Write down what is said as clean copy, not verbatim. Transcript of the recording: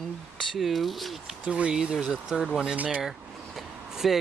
2, 3, there's a third one in there.